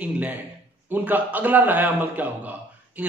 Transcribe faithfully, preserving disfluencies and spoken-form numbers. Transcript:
England, उनका अगला लाया अमल क्या होगा?